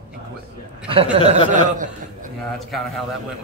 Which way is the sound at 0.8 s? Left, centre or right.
Centre.